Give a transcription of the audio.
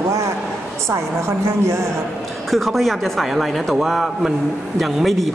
ว่าใส่มาค่อนข้างเยอะครับ คือเขาพยายามจะใส่อะไรนะ แต่ว่ามันยังไม่ดี